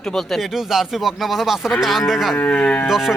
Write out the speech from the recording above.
একটু বলতেন। একটু জার্সি বকনা বাচ্চা, বাচ্চাটা কান দেখান দর্শক।